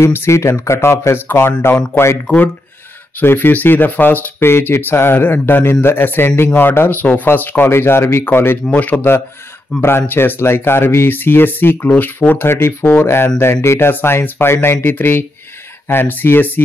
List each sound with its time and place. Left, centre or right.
0.0 s speech: left
2.2 s speech: left
3.2 s speech: left
8.6 s speech: left
9.8 s speech: left